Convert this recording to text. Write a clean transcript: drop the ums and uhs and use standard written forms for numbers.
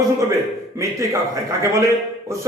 প্রশ্ন করবে মৃত্তিকা ক্ষয় কাকে বলে?